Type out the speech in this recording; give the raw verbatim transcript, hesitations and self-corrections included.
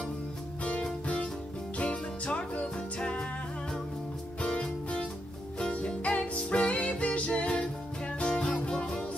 Became the talk of the town. Your X-ray vision cast my walls.